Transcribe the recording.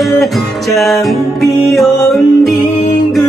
チャンピオンリング。